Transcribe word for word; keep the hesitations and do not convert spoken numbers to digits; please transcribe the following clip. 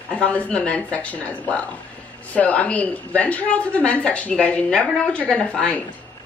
I found this in the men's section as well. So, I mean, venture out to the men's section, you guys. You never know what you're gonna find.